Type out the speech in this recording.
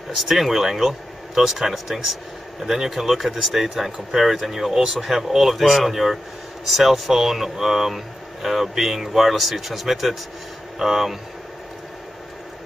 Steering wheel angle, those kind of things. And then you can look at this data and compare it, and you also have all of this on your cell phone being wirelessly transmitted.